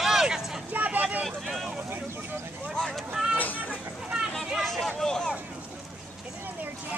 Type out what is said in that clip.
Good job, Evan. Get it in there, Jack.